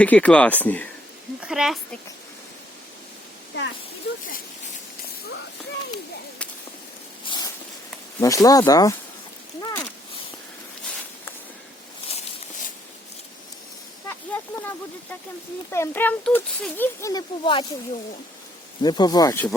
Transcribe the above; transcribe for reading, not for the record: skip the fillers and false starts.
Які класні. Хрестик. Так, іду ще. О, це йде. Нашла, да? На. Та як вона буде таким сліпим? Прям тут сидів і не побачив його. Не побачив.